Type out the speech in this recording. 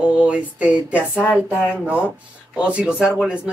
O te asaltan, ¿no? O si los árboles no